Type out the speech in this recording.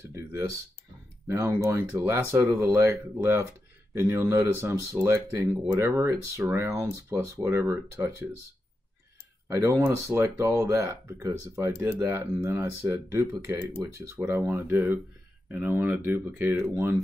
To do this. Now I'm going to lasso to the left, and you'll notice I'm selecting whatever it surrounds plus whatever it touches. I don't want to select all of that because if I did that and then I said duplicate, which is what I want to do, and I want to duplicate it 1,